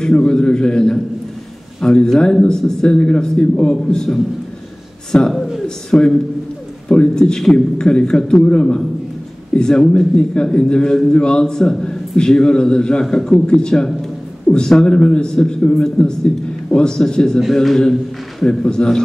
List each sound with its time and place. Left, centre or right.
0.0 s a man's voice: centre
5.3 s a man's voice: centre
5.9 s a man's voice: centre